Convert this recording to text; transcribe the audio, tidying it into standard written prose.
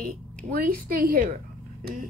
Woody, stay here.